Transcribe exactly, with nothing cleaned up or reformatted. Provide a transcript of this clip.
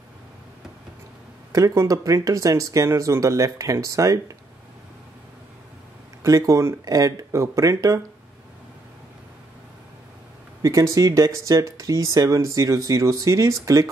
Click on the printers and scanners on the left hand side. Click on add a printer. You can see DeskJet three seven zero zero series. Click